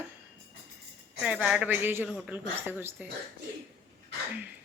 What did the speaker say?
প্রায় 12টা বেজে গেছিলো হোটেল খুঁজতে খুঁজতে।